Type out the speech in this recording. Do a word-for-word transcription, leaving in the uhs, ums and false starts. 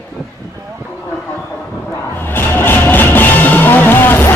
โอทอน